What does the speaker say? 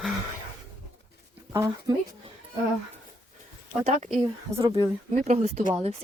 А ми отак і зробили. Ми проглистували всі.